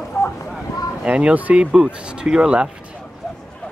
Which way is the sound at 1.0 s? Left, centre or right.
Centre.